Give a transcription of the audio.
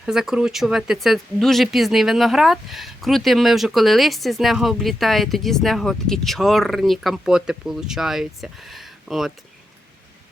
Закручувати. Це дуже пізний виноград. Крутимо ми вже, коли листя з нього облітає, тоді з нього такі чорні компоти получаються. От.